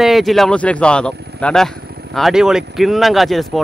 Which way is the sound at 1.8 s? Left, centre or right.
Right.